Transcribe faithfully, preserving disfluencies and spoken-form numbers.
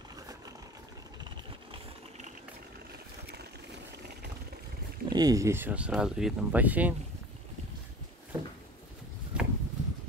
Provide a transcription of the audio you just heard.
И здесь вот сразу видно бассейн.